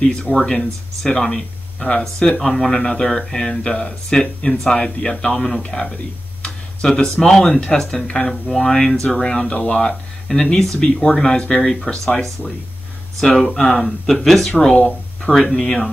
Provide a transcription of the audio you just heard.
These organs sit on one another and sit inside the abdominal cavity. So the small intestine kind of winds around a lot, and it needs to be organized very precisely. So the visceral peritoneum.